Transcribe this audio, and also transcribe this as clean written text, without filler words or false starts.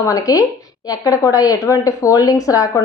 మనకి ఎక్కడ కూడా ఎటువంటి ఫోల్డింగ్స్ రాకుండా.